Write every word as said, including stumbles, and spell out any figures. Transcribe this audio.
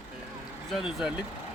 Ee, güzel özellik.